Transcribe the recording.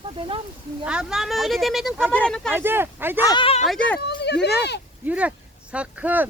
Bela mısın ya? Ablam öyle demedin kameranın karşısında. Haydi, haydi, haydi. Yürü, yürü. Sakın.